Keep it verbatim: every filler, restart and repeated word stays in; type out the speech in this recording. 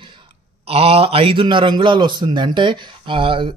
ఆ ఐదున్నర అంగుళాలు వస్తుంది. అంటే.